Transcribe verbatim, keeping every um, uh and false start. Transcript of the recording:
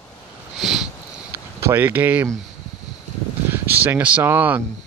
Play a game. Sing a song.